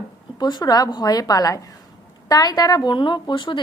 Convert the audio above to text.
পশুরা ভয়ে পালায়। তাই তারা বন্য পশুদের।